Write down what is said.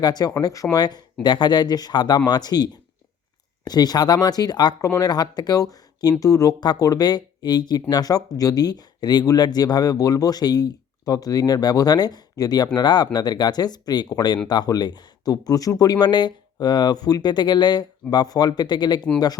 গাছে অনেক সময় দেখা যায় যে সাদা মাছি, সেই সাদা মাছির আক্রমণের হাত থেকেও কিন্তু রক্ষা করবে এই কীটনাশক, যদি রেগুলার যেভাবে বলবো সেই ততদিনের ব্যবধানে যদি আপনারা আপনাদের গাছে স্প্রে করেন তাহলে। তো প্রচুর পরিমাণে ফুল পেতে গেলে বা ফল পেতে গেলে কিংবা।